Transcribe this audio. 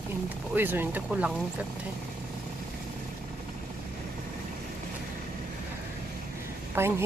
In te pawh ui zuin te khu lang vek thei. Pine.